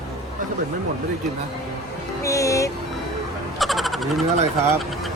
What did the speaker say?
ถ้าเชเบตไม่หมดไม่ได้กินนะ มี อันนี้เนื้ออะไรครับ